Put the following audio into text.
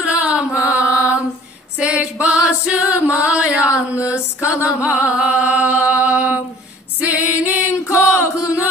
Duramam, tek başıma yalnız kalamam. Senin kokunu.